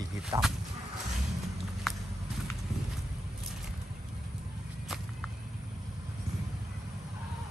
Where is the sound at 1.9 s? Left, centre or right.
Centre.